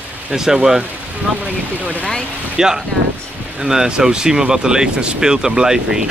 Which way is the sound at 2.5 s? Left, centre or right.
Centre.